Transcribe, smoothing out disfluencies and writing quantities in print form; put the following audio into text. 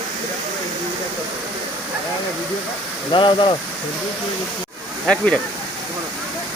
দাঁড়াও দাঁড়াও, এক মিনিট।